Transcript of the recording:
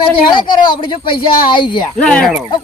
હેડો કરો, આપણે જો પૈસા આવી ગયા. લે. હેડો.